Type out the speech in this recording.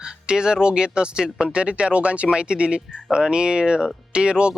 ते जर रोग येत नसतील पण तरी त्या रोगांची माहिती दिली आणि ते रोग.